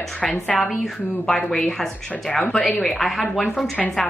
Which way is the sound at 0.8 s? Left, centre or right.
Centre.